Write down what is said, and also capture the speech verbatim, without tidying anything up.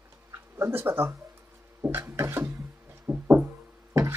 Landas ba to?